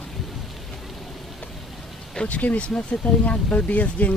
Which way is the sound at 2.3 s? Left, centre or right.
Left.